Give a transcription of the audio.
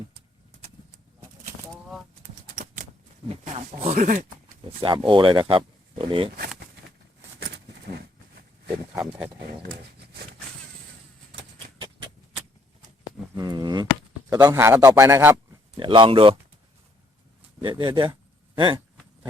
3 โอเลย 3 โอเลยนะครับ ตัวนี้ เต็มคำแท้ๆเลย อื้อหือก็ต้องหากันต่อไปนะครับ เดี๋ยวลองดู เดี๋ยวเดี๋ยวเดี๋ยวเฮ้ย